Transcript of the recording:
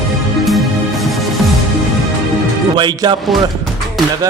Vaijapur Nagar.